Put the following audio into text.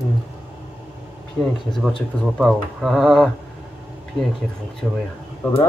Pięknie, zobaczcie, jak to złapało. Haha, pięknie to funkcjonuje. Dobra.